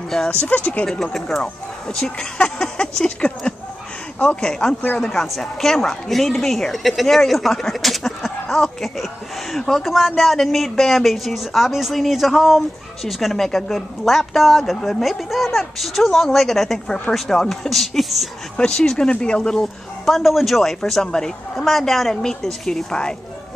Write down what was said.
sophisticated looking girl. But she's good. Okay, unclear on the concept. Camera, you need to be here. There you are. Okay. Well, come on down and meet Bambi. She's obviously needs a home. She's going to make a good lap dog, a good, maybe not, she's too long-legged, I think, for a purse dog, but she's going to be a little bundle of joy for somebody. Come on down and meet this cutie pie.